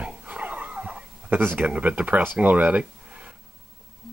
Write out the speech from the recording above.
This is getting a bit depressing already.